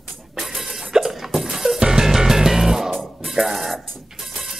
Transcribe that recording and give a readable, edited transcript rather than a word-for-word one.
Oh, God.